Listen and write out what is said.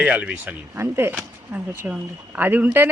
Elevation. అంతే అంతే. చూడండి, అది ఉంటేనే.